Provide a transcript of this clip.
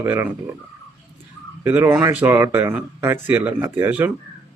പേരാണ് ഇട്ടിട്ടുള്ളത്. ഇതൊരു ഓണേഴ്സ് ഓട്ടോയാണ്, ടാക്സി അല്ല. പിന്നെ അത്യാവശ്യം.